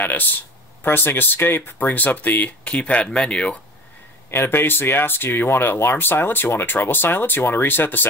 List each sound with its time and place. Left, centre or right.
0.0 s speech: left
4.3 s speech: left